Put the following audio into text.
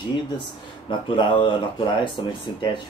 Naturais também sintéticas.